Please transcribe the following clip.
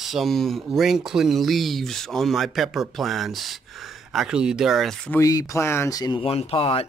Some wrinkling leaves on my pepper plants. Actually, there are 3 plants in one pot.